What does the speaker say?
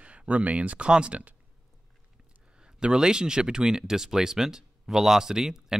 remains constant. The relationship between displacement, velocity, and